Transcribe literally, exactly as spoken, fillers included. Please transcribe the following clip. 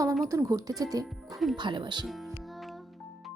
আমার মতন ঘুরতে যেতে খুব ভালোবাসে।